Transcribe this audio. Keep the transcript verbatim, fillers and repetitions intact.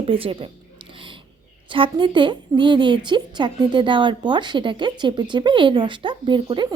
চেপে চেপে ছাঁকনিতে দিয়ে দিয়েছি। ছাঁকনিতে দেওয়ার পর সেটাকে চেপে চেপে এর রসটা বের করে।